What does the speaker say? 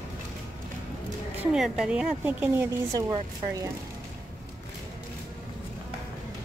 Come here, buddy. I don't think any of these will work for you.